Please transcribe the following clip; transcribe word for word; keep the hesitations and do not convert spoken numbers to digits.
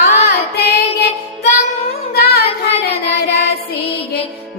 ಗಾತೆಗೆ ಗಂಗಾಧರನ ರಸಿಗೆ.